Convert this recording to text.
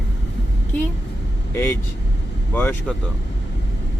কি? এজ, বয়স কত?